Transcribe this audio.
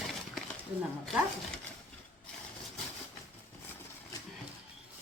ഇത് നമുക്ക്.